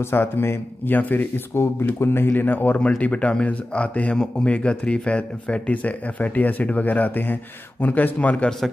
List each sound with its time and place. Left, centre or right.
0.0 s speech: left
0.9 s speech: left
3.0 s speech: left